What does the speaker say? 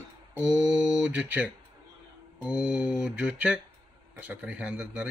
Audio check. Audio check. Nasa 300 na rin.